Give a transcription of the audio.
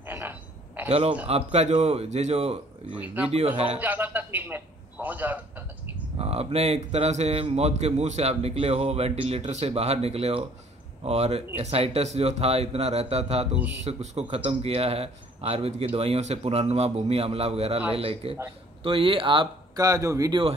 है ना। चलो, आपका जो वीडियो है, बहुत ज्यादा तकलीफ में, बहुत ज्यादा तकलीफ। अपने एक तरह से मौत के मुंह से आप निकले हो, वेंटिलेटर से बाहर निकले हो, और एसाइटिस जो था इतना रहता था तो उससे उसको ख़त्म किया है आयुर्वेद की दवाइयों से, पुनर्नवा, भूमि आंवला वगैरह ले लेके। तो ये आपका जो वीडियो।